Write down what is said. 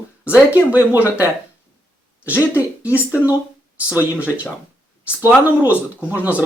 за яким ви можете жити істинно своїм життям. З планом розвитку можна зробити.